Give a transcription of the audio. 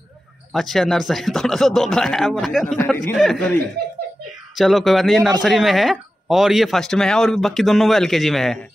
अच्छा नर्सरी, थोड़ा सा दो है। चलो कोई बात नहीं, ये नर्सरी में है और ये फर्स्ट में है और बाकी दोनों वो LKG में है।